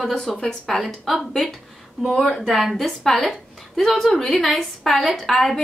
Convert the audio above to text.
The Sophex palette a bit more than this palette. This is also a really nice palette.